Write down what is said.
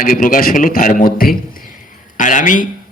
আগে প্রকাশ হলো তার মধ্যে। আর আমি